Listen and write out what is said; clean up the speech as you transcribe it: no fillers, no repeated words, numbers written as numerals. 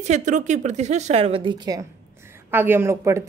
क्षेत्रों की प्रतिशत सर्वाधिक है। आगे हम लोग पढ़ते।